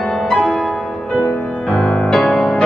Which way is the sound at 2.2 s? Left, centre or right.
Centre.